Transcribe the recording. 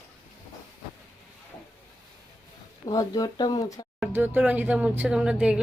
ঘর দুয়ারটা মোছা, ঘর দুয়ার তো রঞ্জিতা মুছছে, তোমরা দেখলে।